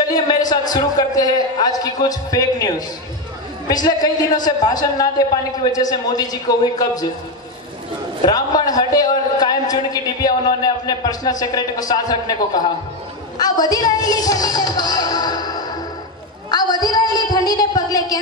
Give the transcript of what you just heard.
चलिए मेरे साथ शुरू करते हैं आज की कुछ फेक न्यूज। पिछले कई दिनों से भाषण ना दे पाने की वजह से मोदी जी को हुई कब्ज। रामबाण हटे और कायम चूर्ण की डिबिया उन्होंने अपने पर्सनल सेक्रेटरी को साथ रखने को कहा। આ વધી રહેલી ઠંડીને પગલે।